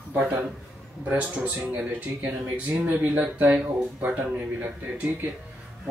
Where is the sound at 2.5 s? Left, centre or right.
Right.